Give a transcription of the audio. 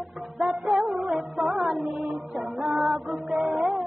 बहते हुए पानी चनाब के।